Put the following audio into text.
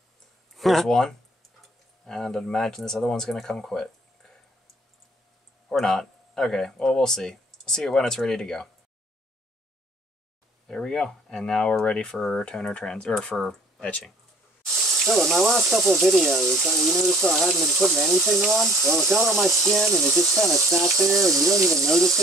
There's one. And I'd imagine this other one's going to come quick. Or not. Okay, well, we'll see. We'll see when it's ready to go. There we go. And now we're ready for toner trans or for etching. So in my last couple of videos, you noticed I hadn't been putting anything on. Well, it got on my skin and it just kind of sat there and you don't even notice it.